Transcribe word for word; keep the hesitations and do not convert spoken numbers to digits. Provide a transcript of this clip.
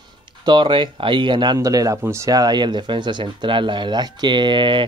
Torres ahí ganándole la punceada ahí al defensa central. La verdad es que